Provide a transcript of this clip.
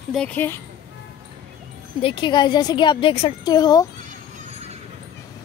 देखिए देखिए गाइस, जैसे कि आप देख सकते हो।